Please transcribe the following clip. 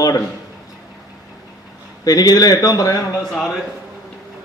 അവാർഡുണ്ട്. അപ്പം എനിക്കിതിൽ ഏറ്റവും പറയാനുള്ളത്, സാറ്.